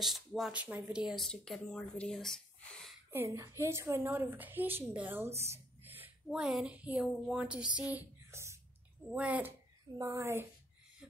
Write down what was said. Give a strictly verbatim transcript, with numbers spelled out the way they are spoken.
Just watch my videos to get more videos. And hit the notification bells when you want to see when my